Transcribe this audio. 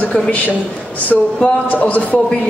The Commission. So part of the 4 billion.